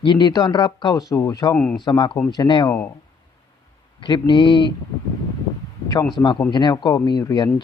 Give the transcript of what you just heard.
ยินดีต้อนรับเข้าสู่ช่องสมาคมชาแนล คลิปนี้ ช่องสมาคมชาแนลก็มีเหรียญ